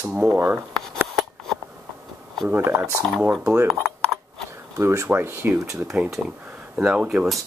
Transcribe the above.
Some more. We're going to add some more blue, bluish white hue to the painting, and that will give us